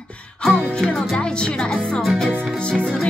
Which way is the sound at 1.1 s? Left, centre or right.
Centre.